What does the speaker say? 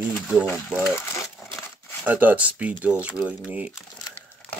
Speed Duel, but I thought Speed Duel is really neat.